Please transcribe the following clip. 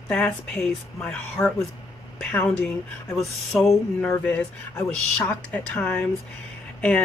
Fast paced. My heart was pounding. I was so nervous. I was shocked at times. And